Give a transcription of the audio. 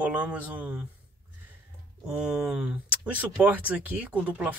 Colamos uns suportes aqui com dupla